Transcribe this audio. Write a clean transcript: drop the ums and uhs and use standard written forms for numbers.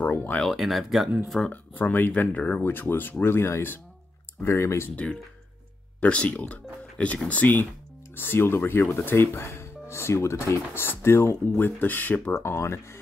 For a while, and I've gotten from a vendor, which was really nice, very amazing dude. They're sealed. As you can see, sealed over here with the tape, sealed with the tape, still with the shipper on.